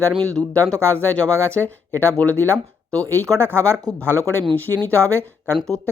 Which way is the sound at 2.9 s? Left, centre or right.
Right.